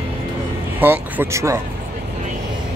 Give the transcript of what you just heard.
Honk for Trump.